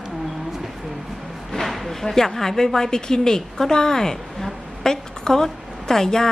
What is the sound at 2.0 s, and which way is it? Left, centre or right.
A woman's voice, centre.